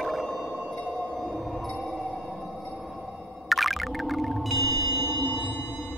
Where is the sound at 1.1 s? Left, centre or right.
Centre.